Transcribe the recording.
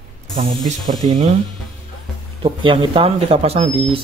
Kurang lebih seperti ini. Untuk yang hitam kita pasang di